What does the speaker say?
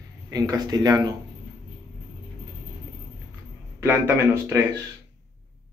En castellano. Planta -3.